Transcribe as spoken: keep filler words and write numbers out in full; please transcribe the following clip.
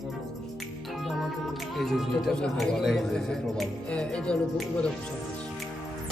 এই যে যে এটা হলো প্রবাল, এই যে যে প্রবাল। এটা হলো উপদা।